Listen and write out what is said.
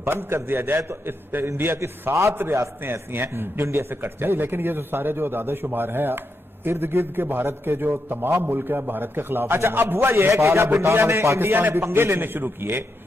बंद कर दिया जाए तो इंडिया की 7 रियासतें ऐसी हैं जो इंडिया से कट जाए। नहीं, लेकिन ये जो सारे जो अदाद शुमार हैं, इर्द गिर्द के भारत के जो तमाम मुल्क हैं भारत के खिलाफ। अच्छा, अब हुआ यह है कि जब इंडिया ने पंगे लेने शुरू किए।